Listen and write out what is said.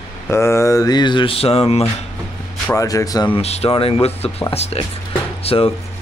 These are some projects I'm starting with the plastic. So.